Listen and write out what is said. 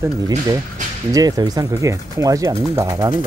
일인데 이제 더 이상 그게 통하지 않는다라는.